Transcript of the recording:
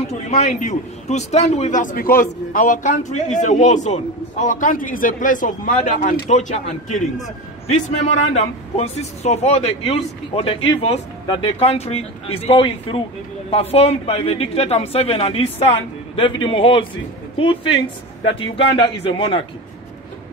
To remind you to stand with us because our country is a war zone. Our country is a place of murder and torture and killings. This memorandum consists of all the ills or the evils that the country is going through, performed by the dictator Museveni and his son, David Muhoozi, who thinks that Uganda is a monarchy.